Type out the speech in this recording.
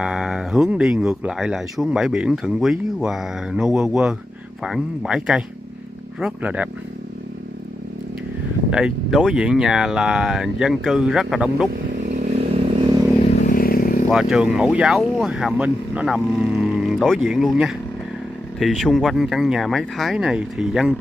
Hướng đi ngược lại là xuống bãi biển Thuận Quý và NovaWorld khoảng 7 cây, rất là đẹp. Đây đối diện nhà là dân cư rất là đông đúc và trường mẫu giáo Hà Minh nó nằm đối diện luôn nha. Thì xung quanh căn nhà mái Thái này thì dân